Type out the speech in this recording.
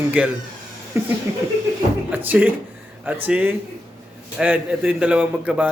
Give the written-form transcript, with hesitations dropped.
Single. At si, ayan, ito yung dalawang magkaba.